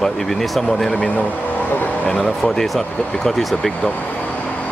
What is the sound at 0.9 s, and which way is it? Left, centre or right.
Speech, left.